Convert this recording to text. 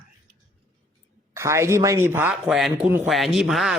ใครที่ไม่มีพระแขวนคุณแขวน25